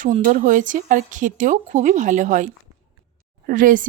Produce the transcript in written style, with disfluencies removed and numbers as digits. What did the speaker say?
সুন্দর হয়েছে আর খেতেও খুবই ভালো হয়।